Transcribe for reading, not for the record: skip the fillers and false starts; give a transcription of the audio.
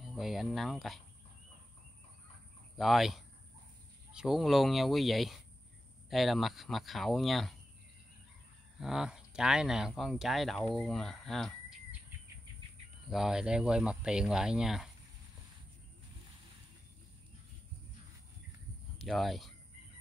Quay ánh nắng coi. Rồi xuống luôn nha quý vị. Đây là mặt hậu nha. Đó, trái nè, có con trái đậu luôn nè ha. Rồi đây quay mặt tiền lại nha. Rồi.